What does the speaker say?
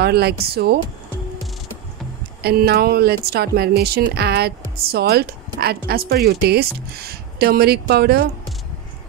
Like so. And now let's start marination. Add salt as per your taste, turmeric powder,